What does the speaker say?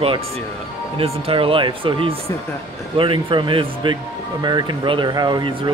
Starbucks in his entire life. So he's learning from his big American brother how he's really.